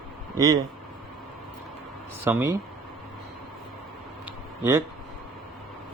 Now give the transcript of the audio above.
એ એક.